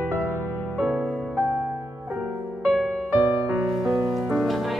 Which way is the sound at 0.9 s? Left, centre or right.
Centre.